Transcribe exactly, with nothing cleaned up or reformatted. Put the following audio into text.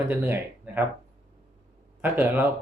มันจะเหนื่อยนะครับ ถ้าเกิดเรา